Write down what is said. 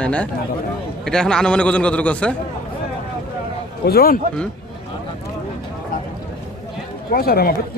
না? এটা এখন আনুমানিক ওজন কতটুকু আছে? ওজন?